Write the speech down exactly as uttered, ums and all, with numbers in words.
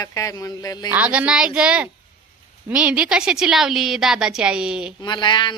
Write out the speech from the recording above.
काय म्हणलं लय अगं नाही ग, मेहंदी कशाची लावली दादाची आई? मला.